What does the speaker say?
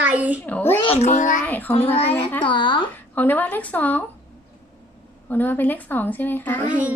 โอ้ของนี่ไงของนี่ว่าเป็นอะไรคะ สอง ของเนว่าเลข2ของเนว่าเป็นเลข2ใช่ไหมคะ ใช่